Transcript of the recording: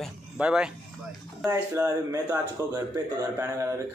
Bye bye. Bye. फिलहाल अभी मैं तो आ चुका हूँ घर पे, तो घर पे आने के बाद अभी।